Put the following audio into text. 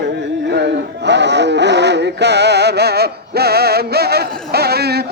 কারা।